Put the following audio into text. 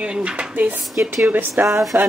In this YouTube stuff.